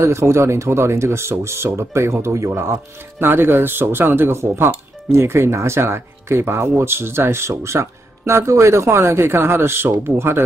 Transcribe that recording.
这个偷到连这个手的背后都有了啊。那这个手上的这个火炮，你也可以拿下来，可以把它握持在手上。那各位的话呢，可以看到他的手部，他的。